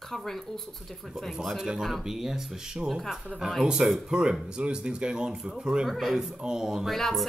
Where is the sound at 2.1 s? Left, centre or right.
Centre.